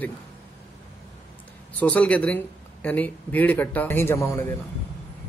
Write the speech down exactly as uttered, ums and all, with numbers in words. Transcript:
Social gathering यानी भीड़ इकट्ठा नहीं जमा होने देना।